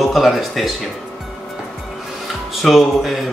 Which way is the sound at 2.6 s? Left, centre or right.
Centre.